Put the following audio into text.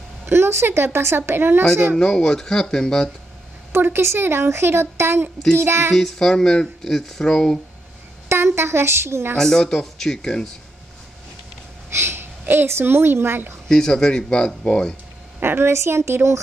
No sé qué pasa, pero no sé I don't know what happened, but por qué ese granjero tira this farmer throw tantas gallinas. A lot of chickens. Es muy malo. He's a very bad boy. Recién tiró un